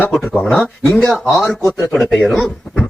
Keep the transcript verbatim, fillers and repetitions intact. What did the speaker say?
போட்டிருக்காங்கன்னா இங்க ஆறு கோத்திரத்தோட பெயரும்.